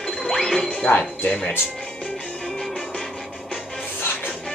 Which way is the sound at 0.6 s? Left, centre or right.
Left.